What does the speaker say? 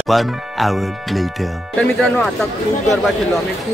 One hour later. तर मित्रांनो, आता खूप गरबा खेळलो आम्ही. खूप.